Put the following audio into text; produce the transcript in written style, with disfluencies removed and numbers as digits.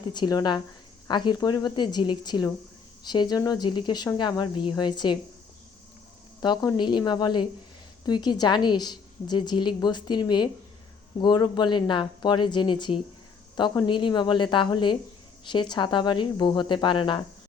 ছিল না, আখির পরিবর্তে ঝিলিক ছিল, সেজন্য ঝিলিকের সঙ্গে আমার বিয়ে হয়েছে। তখন নীলিমা বলে, তুই কি জানিস যে ঝিলিক বস্তির মেয়ে? গৌরব বলে, না, পরে জেনেছি। তখন নীলিমা বলে, তাহলে সে ছাতাবাড়ির বউ হতে পারে না।